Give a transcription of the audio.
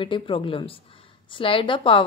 Problems. Slide the power.